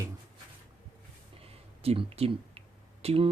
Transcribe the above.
จิ้มจิ้ม จึ้ง